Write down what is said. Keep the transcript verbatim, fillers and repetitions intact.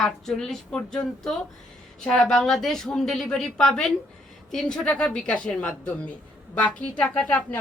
আটচল্লিশ পর্যন্ত সারা Bangladesh home delivery পাবেন তিনশো টাকা বিকাশের মাধ্যমে। বাকি টাকাটা আপনি।